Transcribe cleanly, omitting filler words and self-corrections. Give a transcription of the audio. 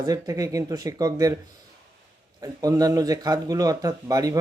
Budget থেকে কিন্তু শিক্ষকদের অন্যান্য যে খাতগুলো অর্থাৎ বাড়ি।